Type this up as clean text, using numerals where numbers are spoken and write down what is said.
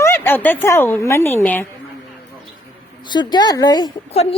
ด เอาแต่เช้ามานี่แหม สุดยอดเลย คน